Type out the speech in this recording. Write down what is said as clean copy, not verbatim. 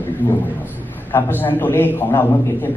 いうふうに思います。 ครับเพราะฉะนั้นตัวเลขของเราเมื่อเปรียบเทียบ